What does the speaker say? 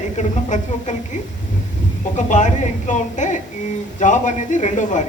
ఇక్కడ ఉన్న ప్రతి ఒక్కరికి ఒక భార్య ఇంట్లో ఉంటే ఈ జాబ్ అనేది రెండో భార్య.